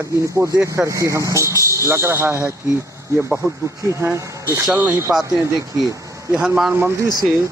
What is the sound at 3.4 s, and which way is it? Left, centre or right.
Speech, right.